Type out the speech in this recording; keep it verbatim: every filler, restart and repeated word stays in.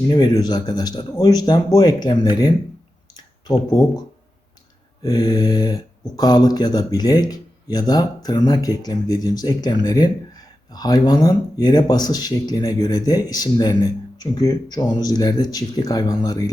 Veriyoruz arkadaşlar. O yüzden bu eklemlerin topuk, e, bukalık ya da bilek ya da tırnak eklemi dediğimiz eklemlerin hayvanın yere basış şekline göre de isimlerini, çünkü çoğunuz ileride çiftlik hayvanlarıyla